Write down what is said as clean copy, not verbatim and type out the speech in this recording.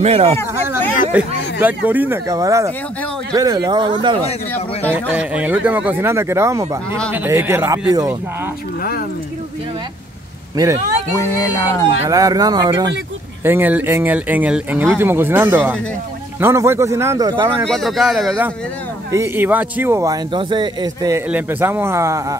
Mira, la Corina, camarada. Espere, le vamos a contar, va. En el último cocinando que grabamos, va. Qué rápido. Mire. No la arruinamos, ¿verdad? En el último cocinando, va. No, no fue cocinando, estaba en el 4K, de verdad. Y va chivo, va. Entonces, le empezamos a